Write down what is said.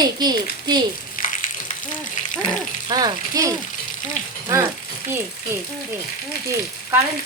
কি কি হ্যাঁ কি হ্যাঁ কি কি কি কি কারেন্ট।